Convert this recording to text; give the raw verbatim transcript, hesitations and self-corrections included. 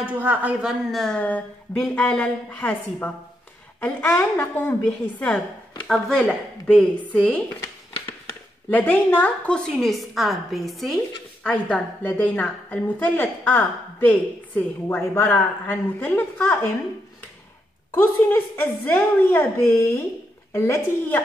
أيضا بالآلة الحاسبة. الآن نقوم بحساب الضلع B C. لدينا cosinus A B C، أيضا لدينا المثلث A B C هو عبارة عن مثلث قائم. cosinus الزاوية B التي هي.